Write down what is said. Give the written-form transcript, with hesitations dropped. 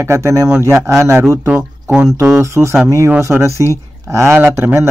Acá tenemos ya a Naruto con todos sus amigos. Ahora sí, a la tremenda.